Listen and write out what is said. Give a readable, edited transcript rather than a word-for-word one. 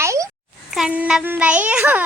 കണ്ടമ്പൈ.